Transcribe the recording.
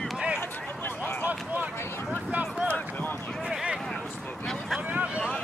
Hey, 1 plus 1. First out first.